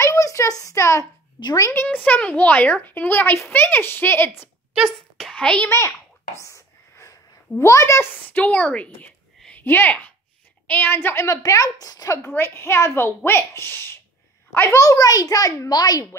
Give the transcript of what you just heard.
I was just drinking some water, and when I finished it, it just came out. What a story. Yeah, and I'm about to have a wish. I've already done my